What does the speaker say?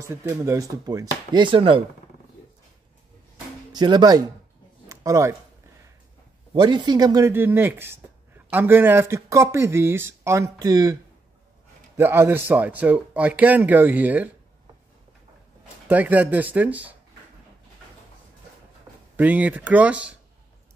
Determine those 2 points. Yes or no? Is julle by? Alright. What do you think I'm going to do next? I'm going to have to copy these onto the other side. So I can go here, take that distance, bring it across.